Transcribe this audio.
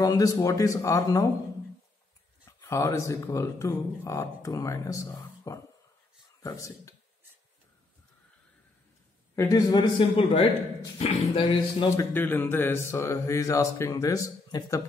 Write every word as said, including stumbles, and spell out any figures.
From this, what is R now? R is equal to R two minus R one. That's it. It is very simple, right? There is no big deal in this. So he is asking this, if the